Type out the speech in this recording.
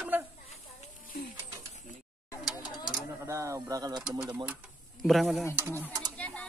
Ano kada, obra ka liwat damol-damol. Obra ka na.